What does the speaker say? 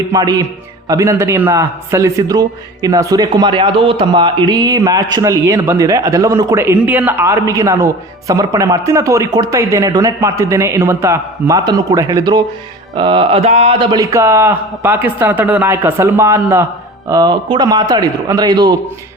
ಮಾಡಿ ಅಭಿನಂದನೆಯನ್ನ ಸಲ್ಲಿಸಿದ್ರು. ಇನ್ನು ಸೂರ್ಯಕುಮಾರ್ ಯಾದವ್ ತಮ್ಮ ಇಡೀ ಮ್ಯಾಚ್ನಲ್ಲಿ ಏನು ಬಂದಿದೆ ಅದೆಲ್ಲವನ್ನು ಕೂಡ ಇಂಡಿಯನ್ ಆರ್ಮಿಗೆ ನಾನು ಸಮರ್ಪಣೆ ಮಾಡ್ತೀನಿ ಅಥವಾ ಅವ್ರಿಗೆ ಕೊಡ್ತಾ ಇದ್ದೇನೆ, ಡೊನೇಟ್ ಮಾಡ್ತಿದ್ದೇನೆ ಎನ್ನುವಂಥ ಮಾತನ್ನು ಕೂಡ ಹೇಳಿದ್ರು. ಅದಾದ ಬಳಿಕ ಪಾಕಿಸ್ತಾನ ತಂಡದ ನಾಯಕ ಸಲ್ಮಾನ್ ಕೂಡ ಮಾತಾಡಿದ್ರು. ಅಂದರೆ ಇದು